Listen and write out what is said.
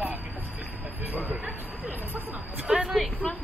もったいない。